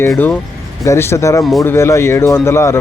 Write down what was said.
7, గరిష్ట ధర 3760.